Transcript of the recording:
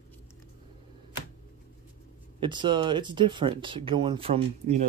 It's different going from, you know,